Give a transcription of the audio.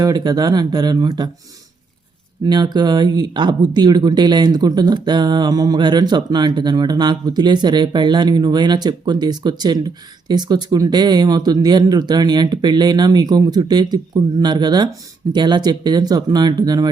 కదా అని అంటారనమాట. నాకు ఆ బుద్ధి ఈవిడకుంటే ఇలా ఎందుకుంటుంది అమ్మమ్మ గారు అని స్వప్న అంటుంది అనమాట. నాకు బుద్ధి లేదు సరే, పెళ్ళానివి నువ్వైనా చెప్పుకొని తీసుకొచ్చుకుంటే ఏమవుతుంది అని రుద్రాణి అంటే, పెళ్ళైనా మీ కొంగు చుట్టే తిప్పుకుంటున్నారు కదా ఇంకెలా చెప్పేదని స్వప్న అంటుంది అనమాట.